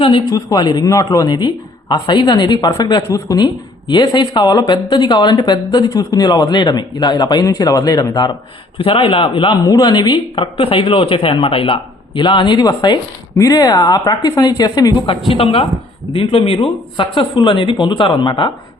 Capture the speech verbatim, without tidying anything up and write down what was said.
అనేది చూసుకోవాలి. రింగ్ నాట్లో అనేది ఆ సైజ్ అనేది పర్ఫెక్ట్గా చూసుకుని ఏ సైజ్ కావాలో, పెద్దది కావాలంటే పెద్దది చూసుకుని ఇలా వదిలేయడమే. ఇలా ఇలా పైనుంచి ఇలా వదిలేయడమే దారం. చూసారా, ఇలా ఇలా మూడు అనేవి కరెక్ట్ సైజులో వచ్చేసాయి అనమాట. ఇలా ఇలా అనేది వస్తాయి. మీరే ఆ ప్రాక్టీస్ అనేది చేస్తే మీకు ఖచ్చితంగా దీంట్లో మీరు సక్సెస్ఫుల్ అనేది పొందుతారనమాట.